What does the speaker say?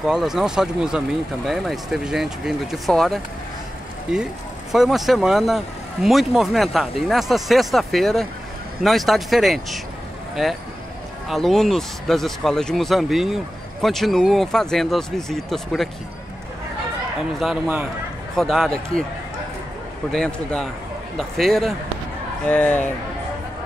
Escolas, não só de Muzambinho também, mas teve gente vindo de fora. E foi uma semana muito movimentada. E nesta sexta-feira não está diferente. Alunos das escolas de Muzambinho continuam fazendo as visitas por aqui. Vamos dar uma rodada aqui por dentro da feira.